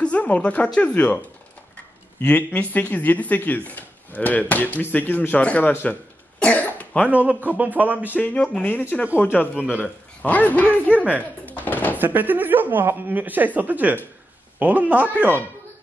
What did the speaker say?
Kızım orada kaç yazıyor? 78, 78. Evet, 78'miş arkadaşlar. Hani oğlum kabın falan bir şeyin yok mu? Neyin içine koyacağız bunları? Hayır, buraya girme. Sepetiniz yok mu? Şey satıcı. Oğlum ne yapıyorsun?